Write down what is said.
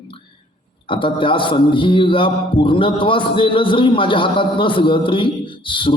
आता त्या संधीला पूर्णत्वास देणं जरी माझ्या हातात नसलं तरी.